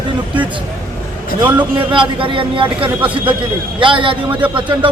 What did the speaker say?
नुकतीच निवडणूक निर्णय अधिकारी यांनी या ठिकाणी प्रसिद्ध केली. या यादीमध्ये प्रचंड.